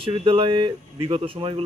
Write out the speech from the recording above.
বিশ্ববিদ্যালয়ে বিগত সময়গুলো।